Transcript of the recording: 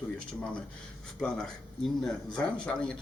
Tu jeszcze mamy w planach inne węże, ale nie.